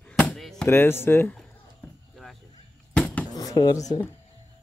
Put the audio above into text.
13. 14.